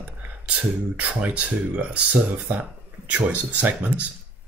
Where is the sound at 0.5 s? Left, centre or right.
Right.